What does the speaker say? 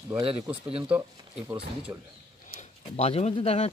2021 পর্যন্ত এই পরিস্থিতি চলবে। মাঝে মধ্যে দেখা।